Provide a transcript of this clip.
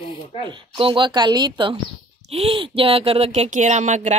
Con guacal. Con guacalito. Yo me acuerdo que aquí era más grande.